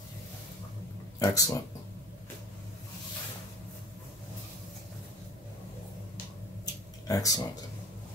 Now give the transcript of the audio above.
Excellent. Excellent.